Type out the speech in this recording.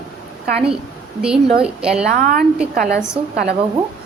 కానీ దీనిలో ఎలాంటి కలర్స్ కలవవు.